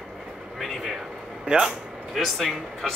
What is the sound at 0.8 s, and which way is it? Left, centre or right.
Speech, centre.